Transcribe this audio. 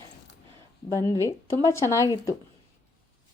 ಬಂದ್ವಿ. ತುಂಬ ಚೆನ್ನಾಗಿತ್ತು.